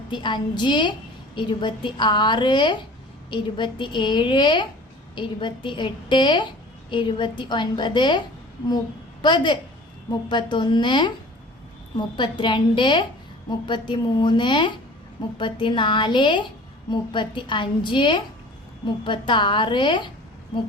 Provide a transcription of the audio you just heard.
25, 26, 27, 28, 29, 30, 31, 32, 33, 34, 35, 36.